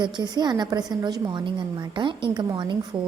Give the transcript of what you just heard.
వచ్చేసి అన్నప్రసన్న రోజు మార్నింగ్ అనమాట. ఇంకా మార్నింగ్ 4